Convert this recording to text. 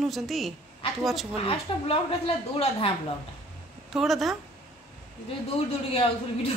ନଉଛନ୍ତି ତୁ ଅଛୁ ବୋଲି। ଫାଷ୍ଟ ବ୍ଲଗଟା ଥିଲା ଦୌଡ଼ା ଧାଁ ବ୍ଲଗଟା। ଦୌଡ଼ା ଧାଁ। ଯୋଉ ଦୌଡ଼ି ଦୌଡ଼ିକି ଆଉଥିଲୁ ଭିଡ଼ିଓ।